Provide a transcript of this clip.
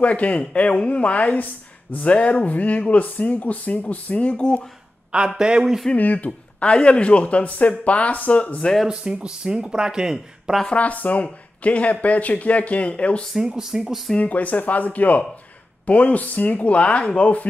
É quem? É 1 mais 0,555 até o infinito. Aí, Elijortano, você passa 0,55 para quem? Para a fração. Quem repete aqui é quem? É o 555. Aí você faz aqui, ó. Põe o 5 lá, igual eu fiz.